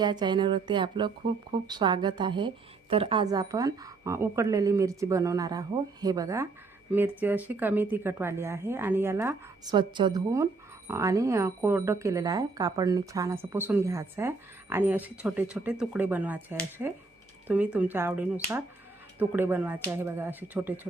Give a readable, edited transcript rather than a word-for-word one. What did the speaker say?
या चॅनलवरती आपलं खूप खूप स्वागत आहे. तर आज आपण उकडलेली मिरची बनवणार आहोत. हे बघा, मिरची अशी कमी तिखटवाली आहे आणि याला स्वच्छ धुवून आणि कोरडं केलेलं आहे. कापडने छान असं पुसून घ्यायचं आहे आणि असे छोटे छोटे तुकडे बनवायचे आहे. असे तुम्ही तुमच्या आवडीनुसार तुकडे बनवायचे आहे. बघा, असे छोटे छोटे.